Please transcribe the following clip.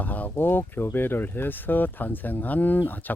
하고 교배를 해서 탄생한.